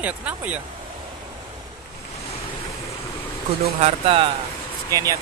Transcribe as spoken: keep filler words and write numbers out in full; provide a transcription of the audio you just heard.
Ya kenapa ya? Gunung Harta Scania.